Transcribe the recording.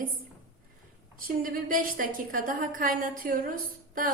Şimdi bir 5 dakika daha kaynatıyoruz. Daha